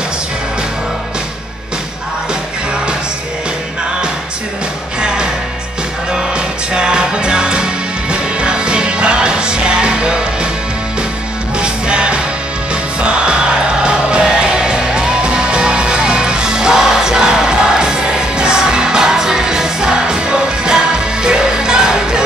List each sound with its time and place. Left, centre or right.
5.0 s music: centre
6.3 s music: centre
11.5 s music: centre